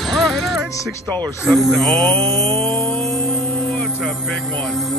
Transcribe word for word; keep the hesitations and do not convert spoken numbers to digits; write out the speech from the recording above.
All right, all right, six dollars. Settle down. Oh, that's a big one.